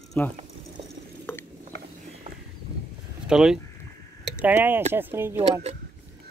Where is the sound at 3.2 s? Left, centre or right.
Centre.